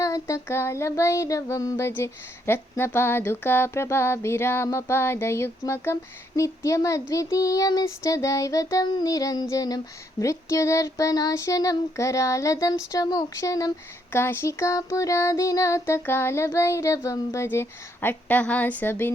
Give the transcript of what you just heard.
कालभैरवं भजे। रत्नपादुकाप्रभाभिरामपादयुग्मकं नित्यमद्वितीयमिष्टदैवतं निरञ्जनं मृत्युदर्पनाशनं करालदंष्ट्रमोक्षणं काशिकापुराधिनाथ कालभैरवं भजे। अट्टहासभिन्न।